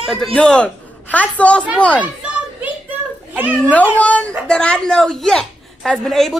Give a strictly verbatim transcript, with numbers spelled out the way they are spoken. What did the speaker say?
Look, hot sauce won. And no one that I know yet has been able.